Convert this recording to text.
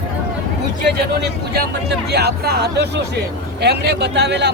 પૂજ્યજનોની પૂજા મતલબ જે આપણા આદર્શો છે, એમણે બતાવેલા.